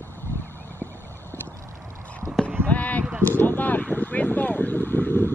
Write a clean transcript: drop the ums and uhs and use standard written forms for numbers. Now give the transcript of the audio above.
Back, body, squeeze forward.